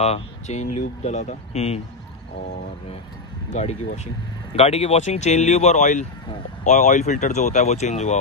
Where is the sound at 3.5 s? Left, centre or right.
Left.